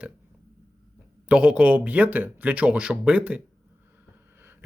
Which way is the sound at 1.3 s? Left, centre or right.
Right.